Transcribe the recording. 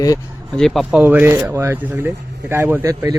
म्हणजे पप्पा वगैरे वयाचे सगळे, ते काय बोलतात पहिले.